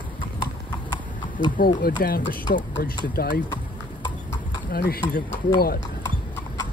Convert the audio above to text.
We brought her down to Stockbridge today. Now this is a quiet